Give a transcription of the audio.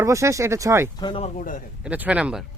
সর্বশেষ এটা 6। 6 নম্বর গরুটা দেখেন। এটা 6 নাম্বার।